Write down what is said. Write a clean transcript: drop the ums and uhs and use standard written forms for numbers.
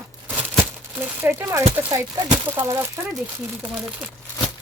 Next item আরেকটা side কাট, দুটো colour অপশানে দেখিয়ে দিই তোমাদেরকে।